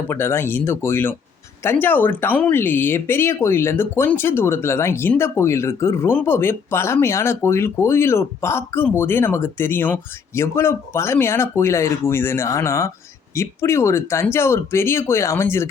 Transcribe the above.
தான் இந்த கோயிலும். தஞ்சாவூர் டவுன்லேயே பெரிய கோயிலேருந்து கொஞ்சம் தூரத்தில் தான் இந்த கோயில் இருக்குது. ரொம்பவே பழமையான கோயில். கோயிலை பார்க்கும்போதே நமக்கு தெரியும் எவ்வளோ பழமையான கோயிலாக இருக்கும் இதுன்னு. ஆனால் இப்படி ஒரு தஞ்சாவூர் பெரிய கோயில் அமைஞ்சிருக்கு.